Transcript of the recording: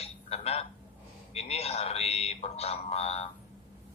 Karena ini hari pertama.